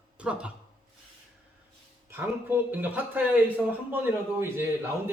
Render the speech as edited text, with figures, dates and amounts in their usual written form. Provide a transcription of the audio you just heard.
프라파. 방콕, 그러니까 파타야에서 한 번이라도 이제 라운딩.